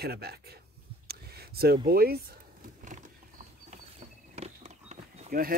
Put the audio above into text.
Kennebec. So boys, go ahead.